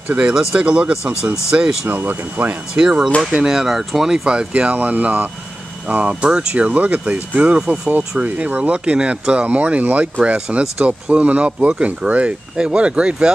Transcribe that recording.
Today, let's take a look at some sensational looking plants. Here we're looking at our 25-gallon birch here. Look at these beautiful full trees. Hey, we're looking at morning light grass and it's still pluming up, looking great. Hey, what a great value.